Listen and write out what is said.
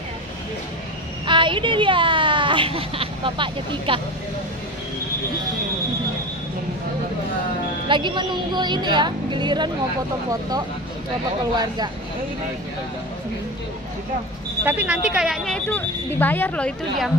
Ah, ini dia. Bapaknya Tika. Lagi menunggu ini ya, giliran mau foto-foto, foto keluarga. Tapi nanti kayaknya itu dibayar loh, itu diambil.